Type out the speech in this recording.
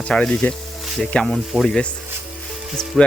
চারিদিকে যে কেমন পরিবেশ, পুরো।